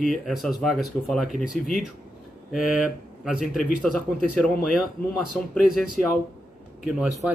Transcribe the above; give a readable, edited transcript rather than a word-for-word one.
Essas vagas que eu falar aqui nesse vídeo, as entrevistas acontecerão amanhã numa ação presencial que nós faremos.